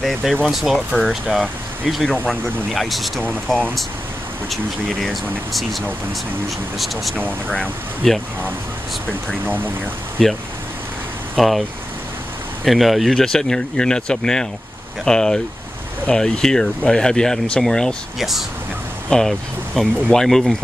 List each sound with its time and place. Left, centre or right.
0.0 s speech: centre
0.7 s speech: centre
1.9 s speech: centre
7.4 s speech: centre
10.2 s speech: centre
12.6 s speech: centre
19.0 s speech: centre